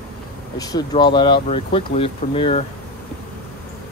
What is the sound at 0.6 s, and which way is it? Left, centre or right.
Speech, centre.